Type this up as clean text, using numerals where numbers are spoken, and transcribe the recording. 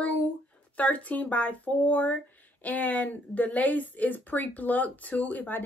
13 by 4, and the lace is pre-plucked too, if I